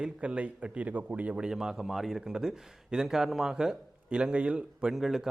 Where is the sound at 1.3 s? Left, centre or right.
Centre.